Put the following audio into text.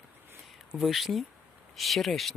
Вишні з черешні.